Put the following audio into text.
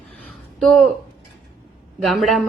તો ગામડામાં.